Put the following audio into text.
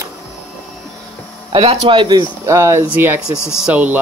And that's why the Z-axis is so low.